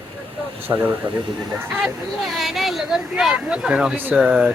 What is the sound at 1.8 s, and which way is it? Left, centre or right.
Speech, centre.